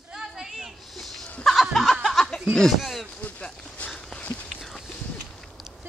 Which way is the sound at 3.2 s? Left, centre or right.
Left.